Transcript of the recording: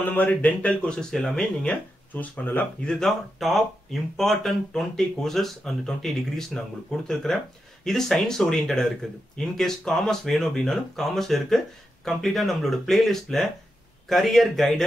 அந்த மாதிரி dental courses எல்லாமே நீங்க சூஸ் பண்ணலாம். இதுதான் top important 20 courses and 20 degrees நான் உங்களுக்கு கொடுத்துருக்கிறேன். இது சயின்ஸ் ஓரியன்டா இருக்குது. In case commerce வேணும் அப்படின்னாலும் காமர்ஸ் இருக்கு. கம்ப்ளீட்டா நம்மளோட பிளேலிஸ்ட்ல கரியர் கைடன்ஸ்.